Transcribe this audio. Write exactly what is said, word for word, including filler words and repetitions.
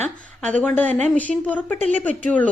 അതുകൊണ്ട് തന്നെ മെഷീൻ പുറപ്പെട്ടല്ലേ പറ്റുള്ളൂ.